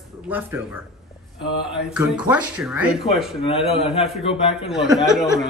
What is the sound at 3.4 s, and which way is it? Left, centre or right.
A man's voice, centre.